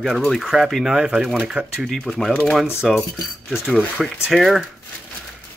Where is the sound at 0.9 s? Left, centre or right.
Centre.